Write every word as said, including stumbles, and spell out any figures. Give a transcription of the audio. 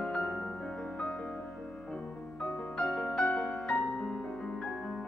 (no speech)